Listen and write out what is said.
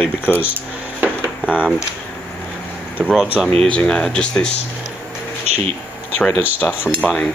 Because the rods I'm using are just this cheap threaded stuff from Bunnings.